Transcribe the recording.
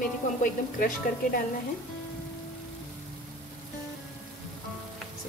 मेथी को हमको एकदम क्रश करके डालना है।